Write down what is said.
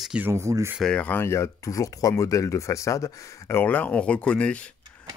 Ce qu'ils ont voulu faire, hein. Il y a toujours trois modèles de façade. Alors là, on reconnaît.